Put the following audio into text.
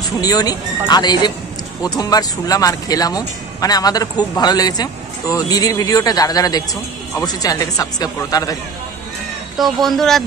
শুনিও নি, আর এই যে প্রথমবার শুনলাম আর খেলামও, মানে আমাদের খুব ভালো লেগেছে। তো দিদির ভিডিওটা যারা যারা দেখছো অবশ্যই চ্যানেলটাকে সাবস্ক্রাইব করো তাড়াতাড়ি। তো বন্ধুরা।